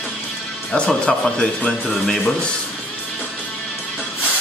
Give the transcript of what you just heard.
That's a tough one to explain to the neighbors.